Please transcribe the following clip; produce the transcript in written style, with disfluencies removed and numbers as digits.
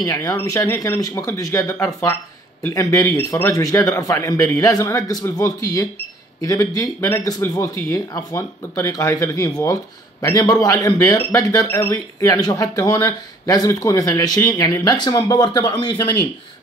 يعني أنا مشان هيك أنا مش ما كنتش قادر ارفع الامبيريه، تفرج، مش قادر ارفع الامبيريه، لازم انقص بالفولتيه. إذا بدي بنقص بالفولتيه، عفوا، بالطريقة هاي 30 فولت، بعدين بروح على الامبير بقدر يعني شوف حتى هون لازم تكون مثلا 20، يعني ال maximum power تبعه 180.